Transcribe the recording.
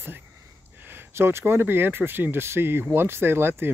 So it's going to be interesting to see once they let the